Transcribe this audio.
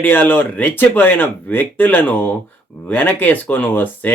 మీడియాలో రెచ్చిపోయిన వ్యక్తులను వెనకేసుకొని వస్తే.